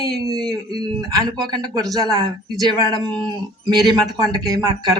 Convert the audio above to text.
అనుకోకుండా గురజాల విజయవాడ మేరీమాత కొండకి మా అక్కగారు.